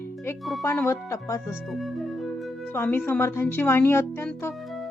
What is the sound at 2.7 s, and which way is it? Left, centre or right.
Speech, centre.